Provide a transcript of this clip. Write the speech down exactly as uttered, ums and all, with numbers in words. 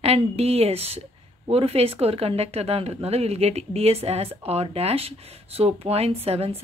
And D S, ஒரு ஃபேஸ்க்கு ஒரு conductor தான்றதுனால will get D S as R dash. So point seven.